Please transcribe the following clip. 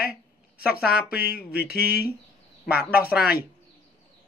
សិក្សាពីវិធីបាទដោះស្រាយ។